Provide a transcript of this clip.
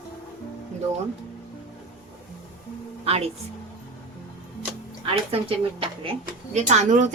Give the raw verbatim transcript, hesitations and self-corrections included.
दोन, अडीच अडीच चमचे मीठ टाकले. जे तांदूळ होते.